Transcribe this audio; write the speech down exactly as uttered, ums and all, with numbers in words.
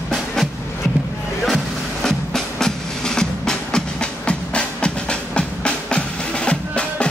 (no speech)